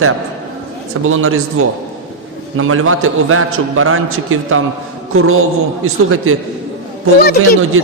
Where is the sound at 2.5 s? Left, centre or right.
Right.